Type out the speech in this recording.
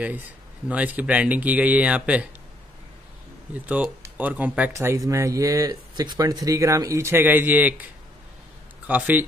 Guys noise की branding की गई है यहाँ पे। ये तो और कॉम्पैक्ट साइज में है, ये 6.3 ग्राम ईच है गाइस। ये एक काफ़ी।